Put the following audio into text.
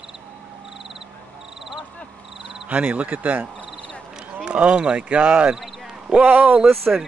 Honey, look at that. Oh my God. Whoa, listen.